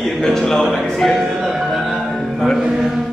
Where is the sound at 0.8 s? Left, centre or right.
Centre.